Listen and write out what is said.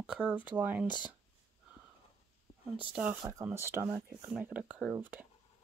Curved lines and stuff, like on the stomach, you could make it a curved.